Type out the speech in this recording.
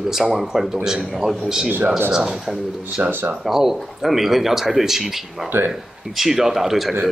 3万块的东西，然后就吸引大家上来看那个东西。然后那每个人你要猜对七题嘛，你七题都要答对才可以。